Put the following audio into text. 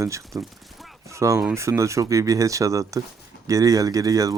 Çıktım. Tamam, şunda çok iyi bir headshot attık. Geri gel, geri gel.